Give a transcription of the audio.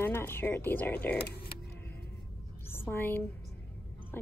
I'm not sure if these are their slime.